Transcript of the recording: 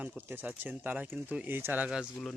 করতে চাচ্ছেন তারা কিন্তু এই চারা গাছগুলো।